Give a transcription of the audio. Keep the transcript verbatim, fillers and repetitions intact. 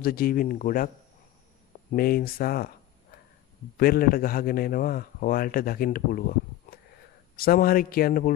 ජීවීන් ගොඩක් මේ නිසා වෙරළට ගහගෙන එනවා ඔයාලට දකින්න පුළුවන්. සමහරෙක් කියන්න.